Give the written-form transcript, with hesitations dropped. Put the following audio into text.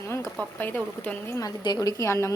ఇంకా పప్పు అయితే ఉడుకుతుంది. మళ్ళీ దేవుడికి అన్నం.